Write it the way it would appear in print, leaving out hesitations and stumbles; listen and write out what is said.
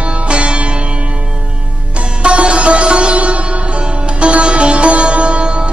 (no speech)